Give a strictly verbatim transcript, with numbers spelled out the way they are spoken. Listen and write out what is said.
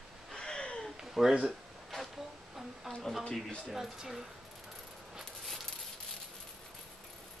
Where is it? On, on, On the T V stand. By the T V.